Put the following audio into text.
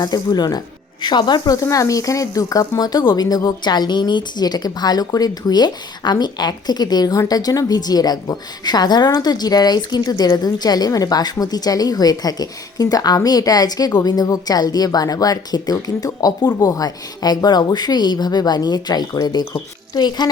ভুলো না। সবার প্রথমে আমি এখানে 2 কাপ মতো গোবিন্দভোগ চাল নিয়ে নিয়েছি, যেটাকে ভালো করে ধুয়ে আমি 1 থেকে 1.5 ঘন্টার জন্য ভিজিয়ে রাখবো। সাধারণত জিরা রাইস কিন্তু দেরাদুন চালে মানে বাসমতি চালেই হয়ে থাকে, কিন্তু আমি এটা আজকে গোবিন্দভোগ চাল দিয়ে বানাবো আর খেতেও কিন্তু অপূর্ব হয়। একবার অবশ্যই এইভাবে বানিয়ে ট্রাই করে দেখো। তো এখানে